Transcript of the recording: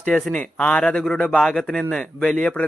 ബ്ലാസ്റ്റേഴ്സിന് ആരാധകരുടെ ഭാഗത്ത് നിന്ന് വലിയ.